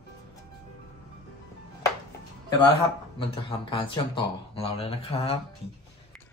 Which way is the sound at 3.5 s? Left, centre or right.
Centre.